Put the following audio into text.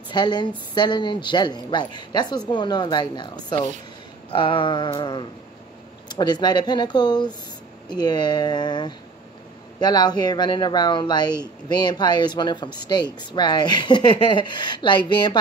Telling, selling, and gelling, right? That's what's going on right now. So, what is Knight of Pentacles? Yeah. Y'all out here running around like vampires running from stakes, right? Like vampires.